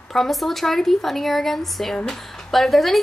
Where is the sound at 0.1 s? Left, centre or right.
Centre.